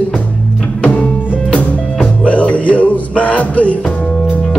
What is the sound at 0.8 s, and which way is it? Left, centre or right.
Music, left.